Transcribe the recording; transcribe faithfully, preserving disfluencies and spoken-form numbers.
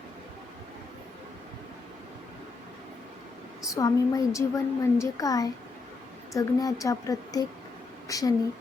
स्वामीमय जीवन म्हणजे काय? जगण्याच्या प्रत्येक क्षणी.